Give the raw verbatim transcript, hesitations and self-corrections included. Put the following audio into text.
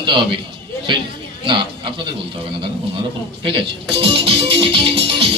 হবে সেই না, আপনাদের বলতে হবে না, দাঁড়ান, ওনারা বলুন, ঠিক আছে।